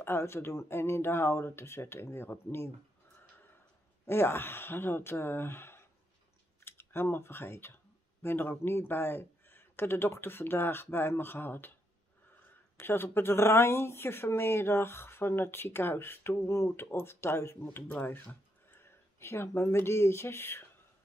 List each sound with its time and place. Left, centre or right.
0.0 s speech: left
4.0 s speech: left
17.8 s speech: left